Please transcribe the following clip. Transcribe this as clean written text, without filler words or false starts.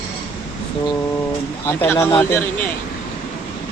So, antay lang natin. Niya eh.